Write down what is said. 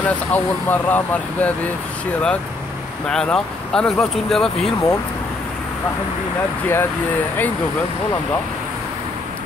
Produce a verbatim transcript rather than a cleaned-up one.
الناس أول مرة مرحبا به في الاشتراك معنا. أنا جبرتوني دابا في هيلموند، راح مدينة في جهة ديال ايندهوفن في هولندا.